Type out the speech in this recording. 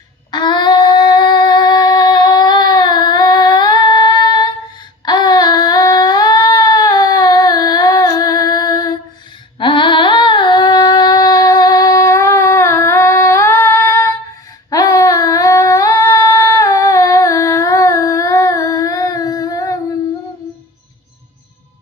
ಆ. ಆ. ಆ. ಆ.